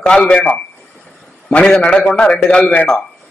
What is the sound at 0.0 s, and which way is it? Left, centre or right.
Speech, centre.